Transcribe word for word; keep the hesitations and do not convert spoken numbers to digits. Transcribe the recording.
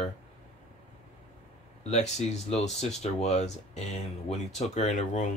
Lexi's little sister was, and when he took her in the room.